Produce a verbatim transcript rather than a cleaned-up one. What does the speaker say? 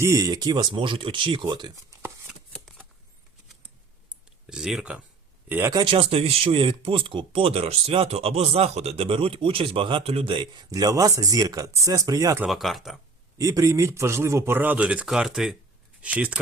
Які вас можуть очікувати. Зірка, яка часто віщує відпустку, подорож, свято або заходи, де беруть участь багато людей. Для вас зірка – це сприятлива карта. І прийміть важливу пораду від карти Шістка.